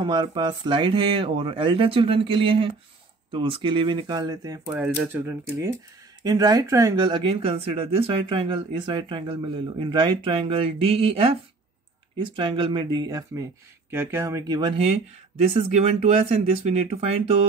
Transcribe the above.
हमारे पास स्लाइड है और एल्डर चिल्ड्रन के लिए है, तो उसके लिए भी निकाल लेते हैं। For Elder children के लिए in right triangle again consider this right triangle, इस राइट ट्रायंगल में ले लो। In right triangle DEF, इस ट्रायंगल में DEF में क्या क्या हमें गिवन है, this is given to us and this we need to find. तो।